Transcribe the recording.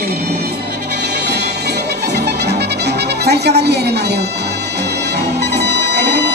Fai il cavaliere, Mario.